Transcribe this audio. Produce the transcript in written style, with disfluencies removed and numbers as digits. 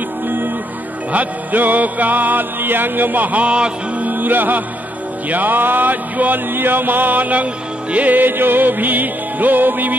भद्रकाल्यं महाशूरः जाज्वल्यमानं तेजोभिरोवि।